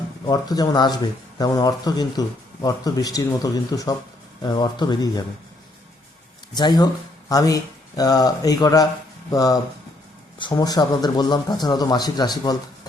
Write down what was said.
অর্থ যেমন আসবে তেমন অর্থ কিন্তু অর্থ বৃষ্টির মতো কিন্তু সব অর্থ বেরিয়ে যাবে। যাই হোক, আমি এই কটা সমস্যা আপনাদের বললাম। তাছাড়া তো মাসিক রাশিফল।